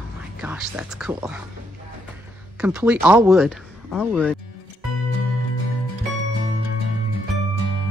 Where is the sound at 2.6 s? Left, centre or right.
Centre.